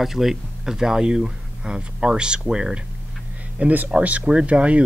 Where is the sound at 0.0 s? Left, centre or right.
Centre.